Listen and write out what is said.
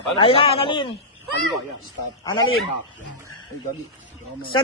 Ayun na, Annalyn. Kaliwa, yan. Stop. Annalyn. Ay, gagi.